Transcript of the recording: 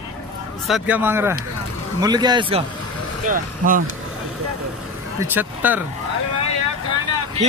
Sir क्या मांग रहा है? मूल्य क्या है इसका? हाँ, 75।